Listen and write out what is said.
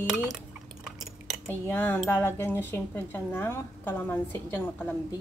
Ayan, lalagyan nyo siyempre dyan ng kalamansi dyan, mga kalambing.